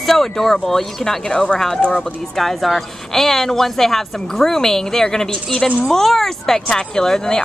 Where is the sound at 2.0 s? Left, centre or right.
Centre.